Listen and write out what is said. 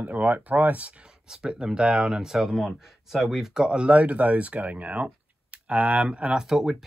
At the right price, split them down and sell them on. So we've got a load of those going out, and I thought we'd